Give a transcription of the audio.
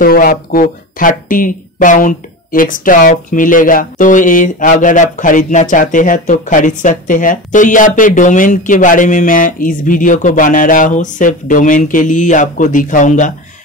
तो आपको 30 pound extra of मिलेगा। तो ये अगर आप खरीदना चाहते हैं तो खरीद सकते हैं। तो यहाँ पे डोमेन के बारे में मैं इस वीडियो को बना रहा हूँ, सिर्फ डोमेन के लिए आपको दिखाऊंगा।